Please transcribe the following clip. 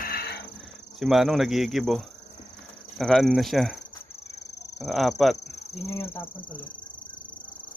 Si Manong nagigib oh. Nakaano na siya. Naka-apat. Yun yung tapon tulo.